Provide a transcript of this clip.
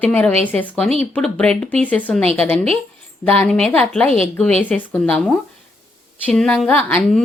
కొత్తిమీర వేసేసుకొని ఇప్పుడు బ్రెడ్ పీసెస్ ఉన్నాయి కదండి, దాని మీద అట్లా ఎగ్ వేసేసుకుందాము. చిన్నంగా అన్ని.